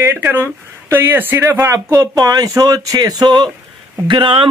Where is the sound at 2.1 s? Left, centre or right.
Right.